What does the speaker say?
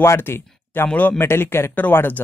वाढते, त्यामुळं metallic character वाढत जातं.